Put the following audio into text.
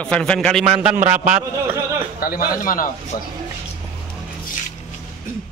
Fan-fan Kalimantan merapat. Kalimantannya mana, Bos?